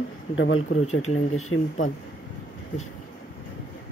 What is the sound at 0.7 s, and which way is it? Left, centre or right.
Speech, left.